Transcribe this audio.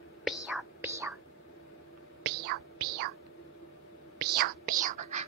ピヨピヨピヨピヨピヨピヨ。